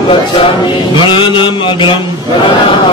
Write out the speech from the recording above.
गणानाम अग्रम।